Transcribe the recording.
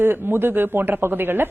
முதுகு போன்ற பகுதிகளில்.